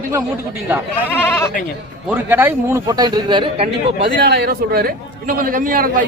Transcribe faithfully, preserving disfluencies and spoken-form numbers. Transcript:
மூட்டு குட்டிங்களா? ஒரு கடாய் மூணு பொட்டாயிட்டு இருக்கிறாரு. கண்டிப்பா பதினாலாயிரம் சொல்றாரு. இன்னும் கொஞ்சம் கம்மியா இருக்கும்.